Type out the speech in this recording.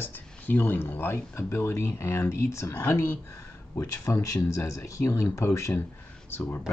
Healing light ability and eat some honey, which functions as a healing potion. So we're